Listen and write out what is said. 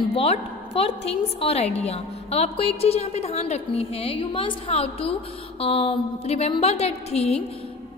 What for things or idea. अब आपको एक चीज़ यहाँ पे ध्यान रखनी है, you must have to remember that thing.